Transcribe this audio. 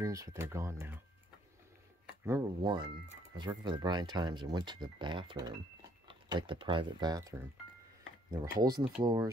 But they're gone now. I remember one, I was working for the Bryan Times and went to the bathroom, like the private bathroom. And there were holes in the floor.